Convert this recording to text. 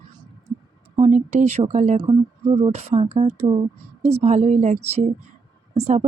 অনেকটাই সকাল, এখন পুরো রোড ফাঁকা, তো বেশ ভালোই লাগছে। সাপোজ।